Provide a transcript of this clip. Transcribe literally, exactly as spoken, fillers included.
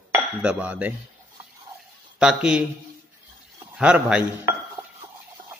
दबा दें ताकि हर भाई।